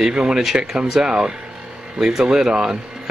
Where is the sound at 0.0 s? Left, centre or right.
Right.